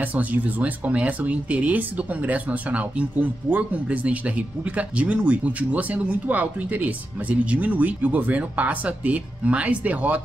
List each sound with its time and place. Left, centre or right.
0.0 s speech: right